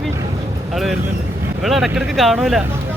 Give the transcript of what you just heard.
ആള് വരുന്നുണ്ട്. ഇവിടെ ഇടക്കിടക്ക് കാണൂല.